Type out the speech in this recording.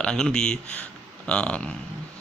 I'm going to be